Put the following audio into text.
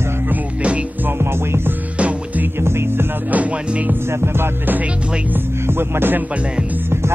Remove the heat from my waist, throw it to your face. Another 187 about to take place with my Timberlands.